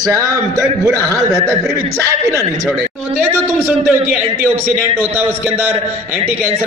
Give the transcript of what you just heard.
शाम तक बुरा हाल रहता है, फिर भी चाय पीना नहीं छोड़े। होते हैं जो तुम सुनते हो कि एंटीऑक्सीडेंट होता है उसके अंदर, एंटी कैंसर।